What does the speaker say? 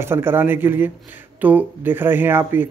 दर्शन कराने के लिए। तो देख रहे हैं आप, ये।